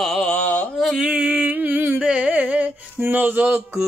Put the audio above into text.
んで覗く。